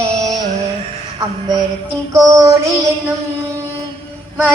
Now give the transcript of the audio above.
അമ്പരത്തിൻ കോണിൽ നിന്നും.